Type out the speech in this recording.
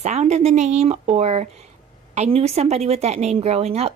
Sound of the name, or I knew somebody with that name growing up.